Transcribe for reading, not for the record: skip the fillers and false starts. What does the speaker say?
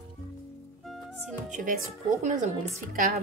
Se não tivesse o coco, meus amores, ficava